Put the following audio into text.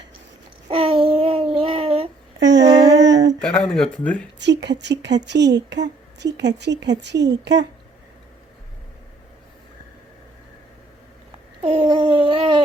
아, 따라하는 것 같은데? 치카 치카 치카 치카 치카 치카.